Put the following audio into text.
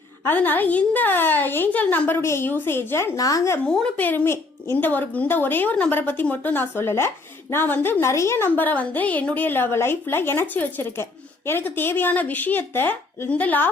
அதனால இந்த ஏஞ்சல் நம்பருடைய யூசேஜை நாங்கள் 3 பேருமே இந்த ஒரே ஒரு நம்பரை பற்றி மட்டும் நான் சொல்லலை, நான் வந்து நிறைய நம்பரை வந்து என்னுடைய லைஃப்பில் இணைச்சி வச்சுருக்கேன். எனக்கு தேவையான விஷயத்த இந்த லா.